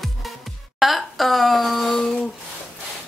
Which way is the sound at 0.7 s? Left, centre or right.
Centre.